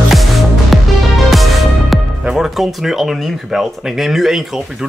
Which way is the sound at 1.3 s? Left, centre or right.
Centre.